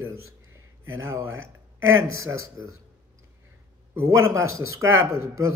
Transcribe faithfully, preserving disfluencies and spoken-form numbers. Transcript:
And our ancestors. Well, one of my subscribers, Brother